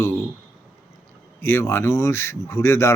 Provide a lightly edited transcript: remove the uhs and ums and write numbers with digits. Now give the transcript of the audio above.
এ মানুষ ঘুরে।